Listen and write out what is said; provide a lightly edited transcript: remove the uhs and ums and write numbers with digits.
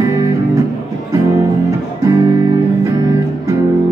(no speech)